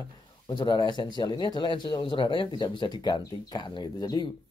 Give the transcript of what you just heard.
Unsur hara esensial ini adalah unsur hara yang tidak bisa digantikan gitu. Jadi